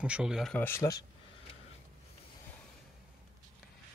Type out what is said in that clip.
Oluyor arkadaşlar.